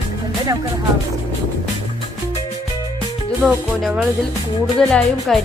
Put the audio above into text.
നമുക്കത് ഹാർവെസ്റ്റ് ചെയ്യാം. ഇത് നോക്കൂ, ഞങ്ങളിതിൽ കൂടുതലായും.